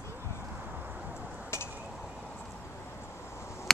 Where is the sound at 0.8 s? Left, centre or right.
Centre.